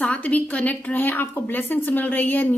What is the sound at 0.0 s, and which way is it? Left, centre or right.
A woman's voice, left.